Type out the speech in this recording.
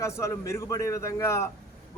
అవకాశాలు మెరుగుపడే విధంగా.